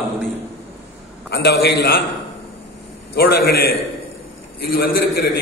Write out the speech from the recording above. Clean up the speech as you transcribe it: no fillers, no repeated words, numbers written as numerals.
முடியும். அந்த வகையில் தான் தோழர்களே, இங்கு வந்திருக்கிற.